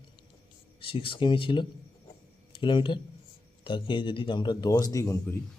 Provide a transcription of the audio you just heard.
6 কিমি ছিল কিলোমিটার, তাকে যদি আমরা 10 দিয়ে গুণ করি।